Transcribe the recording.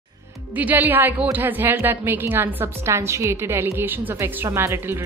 The Delhi High Court has held that making unsubstantiated allegations of extramarital